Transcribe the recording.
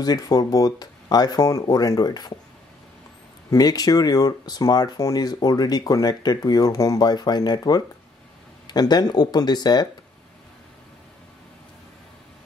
It for both iPhone or Android phone. Make sure your smartphone is already connected to your home Wi-Fi network and then open this app.